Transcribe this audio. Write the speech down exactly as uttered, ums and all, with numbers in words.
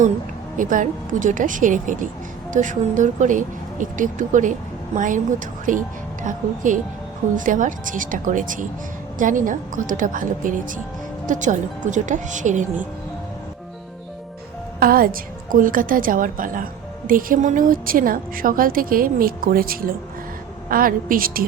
এবার পুজোটা সেরে ফেলি। তো সুন্দর করে একটু একটু করে মায়ের মতো করেই ঠাকুরকে ফুল দেওয়ার চেষ্টা করেছি, জানি না কতটা ভালো পেরেছি। তো চলো পুজোটা সেরে নিই। আজ কলকাতা যাওয়ার পালা। দেখে মনে হচ্ছে না সকাল থেকে মেঘ করেছিল আর বৃষ্টি।